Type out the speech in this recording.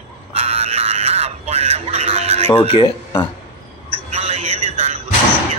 నాన్న, అబ్బ అన్నా కూడా నాన్ననే. ఓకే. మళ్ళీ ఏంది దాని గురించి?